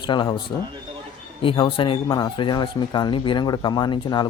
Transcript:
House. ఈ house అనేది మన సృజనలక్ష్మి కాలనీ బీరంగూడ కమాన్ నుంచి 4.